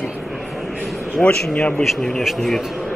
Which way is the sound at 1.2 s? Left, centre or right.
Left.